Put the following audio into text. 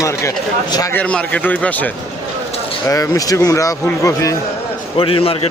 Market, শাকের market ওই পাশে, মিষ্টি কুমড়া, ফুলকপি, ওটির মার্কেট।